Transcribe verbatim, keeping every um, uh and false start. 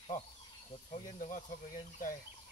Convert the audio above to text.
哦，有抽烟的话，抽个烟再。